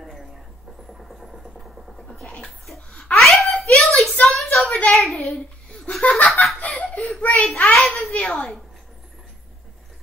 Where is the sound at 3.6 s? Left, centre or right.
Centre.